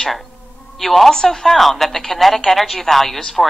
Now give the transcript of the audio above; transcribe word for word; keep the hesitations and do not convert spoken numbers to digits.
You also found that the kinetic energy values for